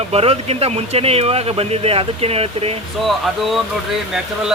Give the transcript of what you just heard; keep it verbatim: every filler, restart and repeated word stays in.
ಬರೋದಕ್ಕಿಂತ ಮುಂಚೆನೇ ಇವಾಗ ಬಂದಿದೆ, ಅದಕ್ಕೇನು ಹೇಳ್ತೀರಿ? ಸೊ ಅದು ನೋಡ್ರಿ, ನ್ಯಾಚುರಲ್.